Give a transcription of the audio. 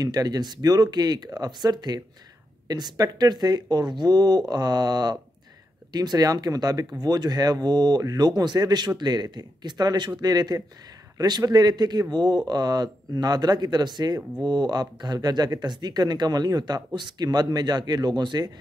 Intelligence bureau के एक अफसर थे, इंस्पेक्टर थे, और वो टीम सरेआम के मुताबिक वो जो है वो लोगों से रिश्वत ले रहे थे। किस तरह रिश्वत ले रहे थे? रिश्वत ले रहे थे कि वो नादरा की तरफ से वो आप घर घर जाके तस्दीक करने का अमल नहीं होता, उसकी मद में जाके लोगों से।